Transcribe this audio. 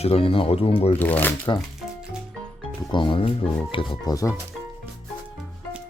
지렁이는 어두운 걸 좋아하니까 뚜껑을 이렇게 덮어서.